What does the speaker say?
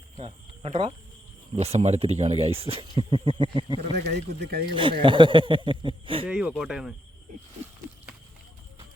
കണ്ടോ? ബ്ലസ്സം മടുത്തിരിക്കുകയാണ് ഗൈസ്. വെറുതെ കൈ കുത്തി കൈ കളയേണ്ട കാര്യം. ചെയ്യുവോ കോട്ടയം?